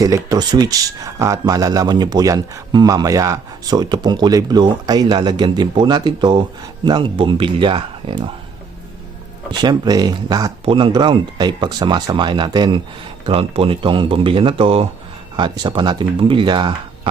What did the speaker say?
Electro switch at malalaman nyo po yan mamaya. So ito pong kulay blue ay lalagyan din po natin to ng bombilya. Ayan o. Siyempre, lahat po ng ground ay pagsamasamahin natin. Ground po nitong bombilya na to at isa pa natin bombilya.